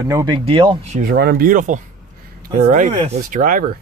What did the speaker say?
No big deal. She's running beautiful. All right, let's drive her.